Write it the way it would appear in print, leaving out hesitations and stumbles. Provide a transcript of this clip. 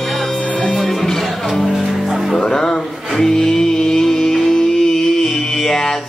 But I'm free as